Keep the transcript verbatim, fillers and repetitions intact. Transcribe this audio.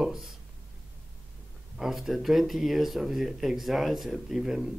After twenty years of exiles and even